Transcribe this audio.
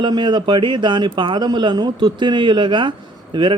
మీద పడి దాని పాదములను తుత్తునియలుగా.